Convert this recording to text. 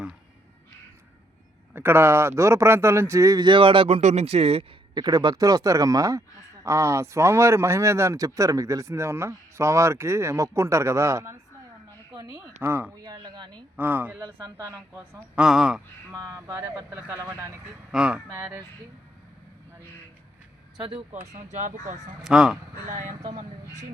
ఇక్కడ దూర ప్రాంతాల నుంచి, విజయవాడ, గుంటూరు నుంచి ఇక్కడ భక్తులు వస్తారు కమ్మా. స్వామివారి మహిమ అని చెప్తారు, మీకు తెలిసిందేమన్నా? స్వామివారికి మొక్కుంటారు కదా. మనసులో ఏమన్నా అనుకొని ఉయ్యాళ్ళు కానీ, పిల్లల సంతానం కోసం, మా భార్యాభర్తలు కలవడానికి, మ్యారేజ్కి, మరి చదువు కోసం, జాబ్ కోసం ఇలా ఎంతో మంది వచ్చి.